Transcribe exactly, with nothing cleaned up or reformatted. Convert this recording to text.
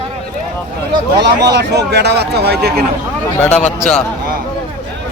গলা মলা সব বেটা বাচ্চা ভাই, দেখে নাও। বেটা বাচ্চা। হ্যাঁ।